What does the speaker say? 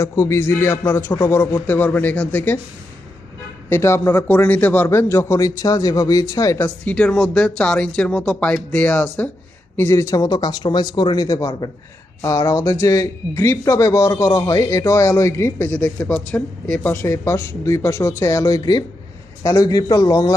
খুব ইজিলি আপনারা ছোট বড় করতে পারবেন এখান থেকে। এটা আপনারা করে নিতে পারবেন যখন ইচ্ছা, যেভাবে ইচ্ছা। এটা সিটের মধ্যে 4 ইঞ্চের মতো পাইপ দেয়া আছে, নিজের ইচ্ছা মতো কাস্টমাইজ করে নিতে পারবেন। আর আমাদের যে গ্রিপটা ব্যবহার করা হয় এটাও অ্যালয় গ্রিপ, এই যে দেখতে পাচ্ছেন এ পাশে এ পাশ দুই পাশে হচ্ছে alloy grip. Alloy গ্রিপটা long.